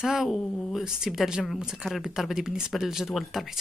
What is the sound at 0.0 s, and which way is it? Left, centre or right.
Speech, centre.